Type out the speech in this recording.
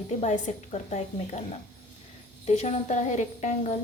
ते बायसेक्ट करता एकमेकांना. त्याच्यानंतर आहे रेक्टँगल.